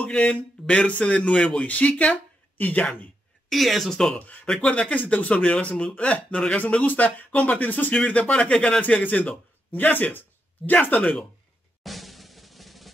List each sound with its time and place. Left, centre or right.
0.0 s speech: left
3.4 s speech: centre
3.9 s speech: centre; by 7.9 s left
7.9 s speech: centre
8.8 s speech: left
11.0 s speech: centre
11.8 s music: centre